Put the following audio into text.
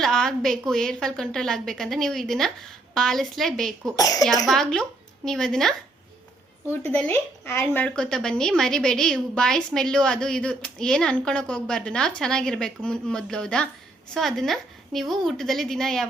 ಆಗಬೇಕು, hair fall control ಆಗಬೇಕಂದ್ರೆ ನೀವು ಇದನ್ನು ಪಾಲಿಸಲೇಬೇಕು. ಯಾವಾಗಲೂ ನೀವು ಅದನ್ನು ಊಟದಲ್ಲಿ ಆ್ಯಡ್ ಮಾಡ್ಕೋತಾ ಬನ್ನಿ, ಮರಿಬೇಡಿ. ಬಾಯಿ ಸ್ಮೆಲ್ಲು ಅದು ಇದು ಏನು ಅನ್ಕೊಳಕ್ಕೆ ಹೋಗ್ಬಾರ್ದು, ನಾವು ಚೆನ್ನಾಗಿರಬೇಕು ಮೊದಲು, ಹೌದಾ? ಸೊ ಅದನ್ನು ನೀವು ಊಟದಲ್ಲಿ ದಿನ ಯಾವ.